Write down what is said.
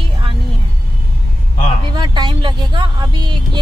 आनी है। हाँ। अभी वहाँ टाइम लगेगा। अभी ये।